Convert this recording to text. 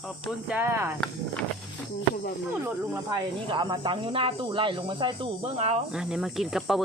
ขอบคุณจ้า รถลุงละไพอันนี้ก็เอามาตั้งอยู่หน้าตู้ไล่ลงมาใส่ตู้เบิ้งเอา อ่ะเนี่ยมากินกับปลา